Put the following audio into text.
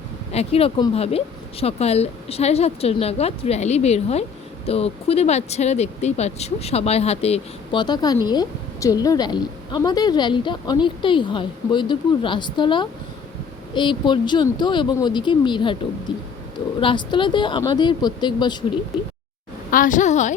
একই রকমভাবে সকাল 7:30 নাগাদ র্যালি বের হয়। তো খুদে বাচ্চারা দেখতেই পাচ্ছ সবাই হাতে পতাকা নিয়ে চলল র্যালি। আমাদের র্যালিটা অনেকটাই হয় বৈদ্যপুর রাজতলা এই পর্যন্ত এবং ওদিকে মীরহাট অবধি। তো রাজতলাতে আমাদের প্রত্যেক বছরই আসা হয়।